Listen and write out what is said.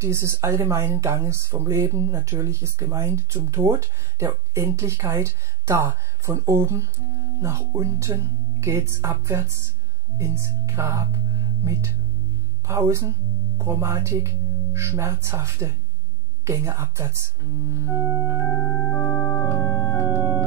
Dieses allgemeinen Ganges vom Leben, natürlich ist gemeint zum Tod, der Endlichkeit, da von oben nach unten geht's abwärts ins Grab mit Pausen, Chromatik, schmerzhafte Gänge abwärts.